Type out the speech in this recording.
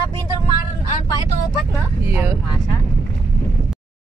Pinter maren an Pak itu obat no. Iya. Masak.